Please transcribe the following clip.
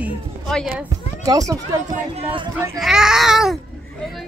Oh, yes. Go subscribe to my bestie. Ah!